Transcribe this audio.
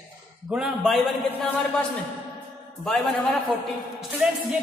गुणा y1 कितना हमारे पास में, y1 हमारा 40। स्टूडेंट्स ये।